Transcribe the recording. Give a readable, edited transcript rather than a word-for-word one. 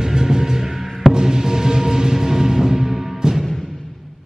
(no speech)